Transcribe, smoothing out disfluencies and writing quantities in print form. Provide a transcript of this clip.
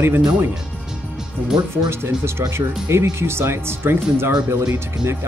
Even knowing it. From workforce to infrastructure, ABQSites strengthens our ability to connect